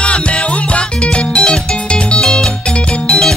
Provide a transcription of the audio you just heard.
Ameumbwa.